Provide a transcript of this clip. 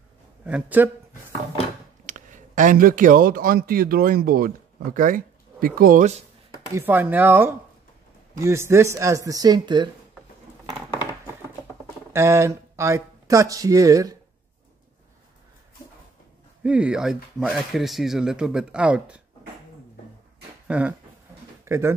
And tip. And look here, hold on to your drawing board, okay? Because if I now use this as the center and I touch here, hey, my accuracy is a little bit out. Okay, don't.